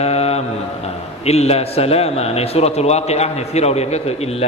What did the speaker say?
ม อิลลาสลามาในซูเราะตุลวากิอะห์เนี่ยที่เราเรียนก็คืออิลล